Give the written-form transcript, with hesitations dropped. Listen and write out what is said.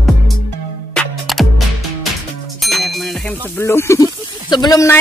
Bismillahirrahmanirrahim. Sebelum naik.